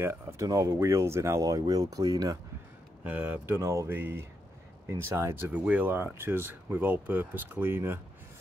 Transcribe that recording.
Yeah, I've done all the wheels in alloy wheel cleaner. I've done all the insides of the wheel arches with all-purpose cleaner.